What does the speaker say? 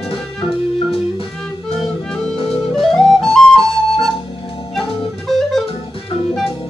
(no speech)